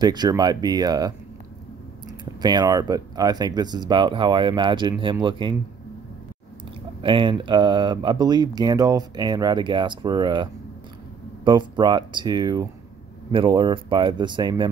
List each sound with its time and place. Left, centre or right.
0.0 s speech: centre
2.4 s speech: centre
7.0 s speech: centre